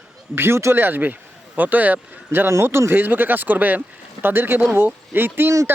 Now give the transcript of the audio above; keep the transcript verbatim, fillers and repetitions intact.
View চলে আসবে। অতএব যারা নতুন ফেসবুকে কাজ করবেন তাদেরকে বলবো এই তিনটা।